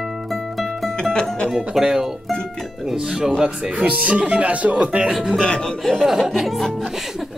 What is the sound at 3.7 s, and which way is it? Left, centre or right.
Speech, right.